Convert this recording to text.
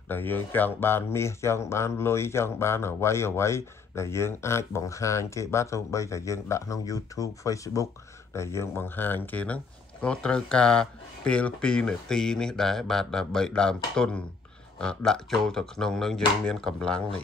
ដែលយើងចង់បានមាសចង់បានលុយចង់បានអ្វីអ្វីដែលយើងអាចបង្ហាញគេបាទសូម្បីតែយើងដាក់ក្នុង YouTube Facebook ដែលយើងបង្ហាញគេហ្នឹងក៏ត្រូវការពេល2នាទីនេះដែរបាទដើម្បីដើមទុនដាក់ចូលទៅក្នុងហ្នឹងយើងមានកម្លាំងនៃ។